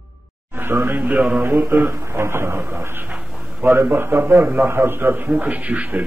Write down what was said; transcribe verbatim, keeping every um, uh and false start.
քսանհինգի առավոտը անցա հանկարծ։ Բարեբախտաբար նախազգացմունքս ճիշտ էր։